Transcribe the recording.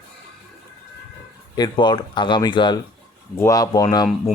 এরপর আগামীকাল গোয়া বনাম।